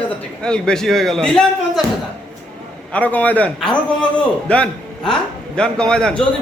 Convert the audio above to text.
হাজার টাকা। বেশি হয়ে গেল। দিলাম 50,000। আরো কমায় দেন। আরো কমাবো? দেন। হ্যাঁ। দেন, কমায় দেন। যদি।